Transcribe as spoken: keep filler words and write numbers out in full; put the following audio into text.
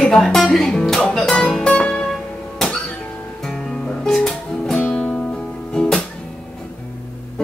Go ahead. Go, go, go.